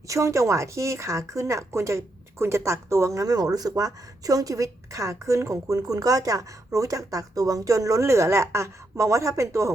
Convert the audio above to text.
ช่วงจังหวะที่ขาขึ้นน่ะคุณจะตักตวงนะแม่หมอรู้สึกว่าช่วงชีวิตขาขึ้นของคุณคุณก็จะรู้จักตักตวงจนล้นเหลือแหละอะมองว่าถ้าเป็นตัวของ